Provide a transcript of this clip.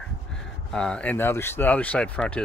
And the other side front